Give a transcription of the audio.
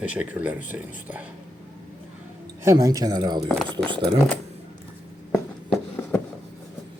Teşekkürler Hüseyin Usta. Hemen kenara alıyoruz dostlarım.